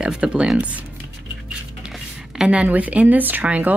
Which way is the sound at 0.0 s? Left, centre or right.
Centre.